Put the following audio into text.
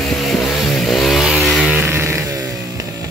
(no speech)